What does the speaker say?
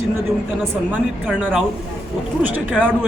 चिन्ह देऊन त्यांना सन्मानित करणार आहोत. उत्कृष्ट खेळाडू.